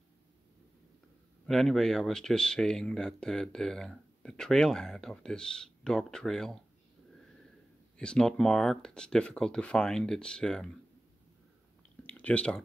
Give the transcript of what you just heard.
But anyway, I was just saying that the trailhead of this dog trail is not marked. It's difficult to find. It's just out.